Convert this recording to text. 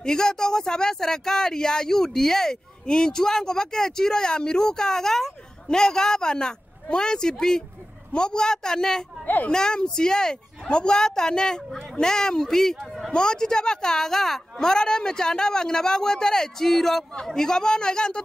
Igo togosaba eserekari ya UDA inchwango baka echiro ya Miruka iga na egavana mwensi pi mobwatane na MCA, mobwatane na MP, mochiche bakaga morore emechando abang'ina bagwetera echiro. Igo bono iga.